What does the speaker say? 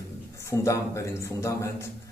Pewien fundament.